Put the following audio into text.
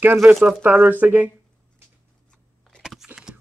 Canvas of Tyler Seguin.